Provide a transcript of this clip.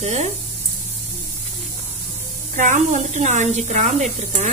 கிராம்பு வந்துட்டு நான் 5 கிராம்பு எடுத்திருக்கேன்.